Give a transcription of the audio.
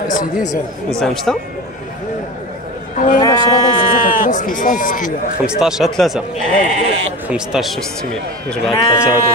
سيدي زين. زين مشتا؟ 15 600. 15 3 15 و 600 جبعة 3.